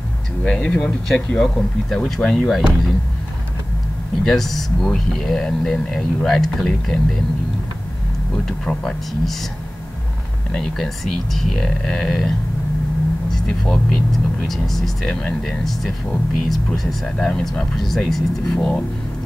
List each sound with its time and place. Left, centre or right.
0.4 s speech: centre
4.2 s speech: centre
8.5 s speech: centre
10.5 s speech: centre
13.7 s speech: centre